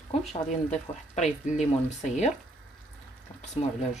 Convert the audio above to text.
غادي نضيف واحد الطريف الليمون مصير، كنقسموه على.